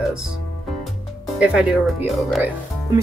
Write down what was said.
If I do a review over it. Let me